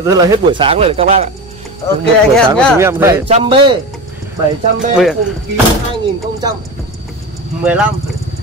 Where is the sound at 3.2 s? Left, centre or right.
Right.